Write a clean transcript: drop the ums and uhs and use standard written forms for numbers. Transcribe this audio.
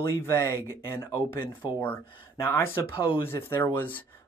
Vague and open for. Now, I suppose if there was